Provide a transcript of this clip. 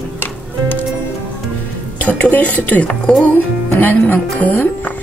더 쪼갤 수도 있고 원하는 만큼.